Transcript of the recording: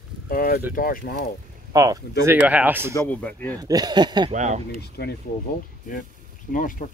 The Taj Mahal. Oh, is it your house? The double bed, yeah. Yeah. Wow. Everything is 24 volt. Yeah. It's a nice truck.